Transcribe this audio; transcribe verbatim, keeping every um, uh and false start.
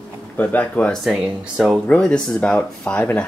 But back to what I was saying, so really this is about five and a